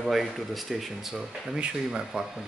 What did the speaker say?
to the station. So let me show you my apartment.